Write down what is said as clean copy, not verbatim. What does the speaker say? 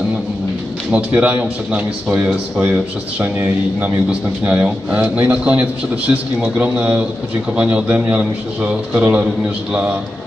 No, otwierają przed nami swoje przestrzenie i nam je udostępniają. No i na koniec przede wszystkim ogromne podziękowania ode mnie, ale myślę, że od Karola również dla